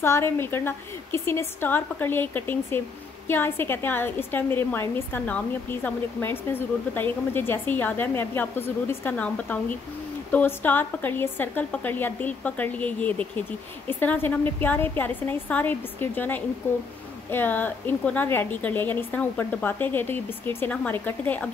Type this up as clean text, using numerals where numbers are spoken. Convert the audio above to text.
सारे मिलकर ना किसी ने स्टार पकड़ लिया एक कटिंग से, क्या इसे कहते हैं, इस टाइम मेरे माइंड में इसका नाम नहीं है, प्लीज़ आप मुझे कमेंट्स में ज़रूर बताइएगा, मुझे जैसे ही याद है मैं भी आपको ज़रूर इसका नाम बताऊंगी। तो स्टार पकड़ लिए, सर्कल पकड़ लिया, दिल पकड़ लिए। ये देखिए जी, इस तरह से ना हमने प्यारे प्यारे से ना ये सारे बिस्किट जो है ना इनको ना रेडी कर लिया, यानी इस तरह ऊपर दबाते गए तो ये बिस्किट से ना हमारे कट गए। अब।